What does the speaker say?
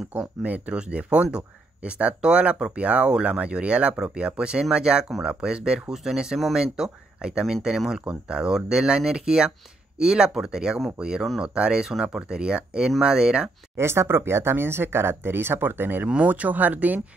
Metros de fondo. Está toda la propiedad o la mayoría de la propiedad pues enmallada, como la puedes ver justo en este momento. Ahí también tenemos el contador de la energía y la portería, como pudieron notar, es una portería en madera. Esta propiedad también se caracteriza por tener mucho jardín.